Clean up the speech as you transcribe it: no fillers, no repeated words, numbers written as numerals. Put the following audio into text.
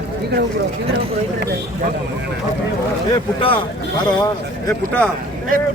ಏ ಪುಟ್ಟ, ಬಾರೋ ಏ ಪುಟ್ಟ.